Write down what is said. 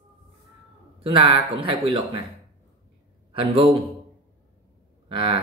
Chúng ta cũng theo quy luật nè. Hình vuông.